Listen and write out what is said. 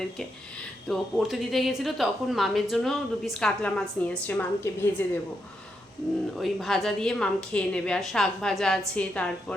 তো পড়তে দিতে গেছিলো, তখন মামের জন্য 2 পিস কাতলা মাছ নিয়ে এসছে, মামকে ভেজে দেবো। ওই ভাজা দিয়ে মাম খেয়ে নেবে। আর শাক ভাজা আছে, তারপর।